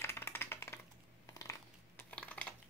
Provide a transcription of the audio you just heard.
(no speech)